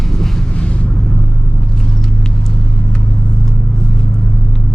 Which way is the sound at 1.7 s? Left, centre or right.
Centre.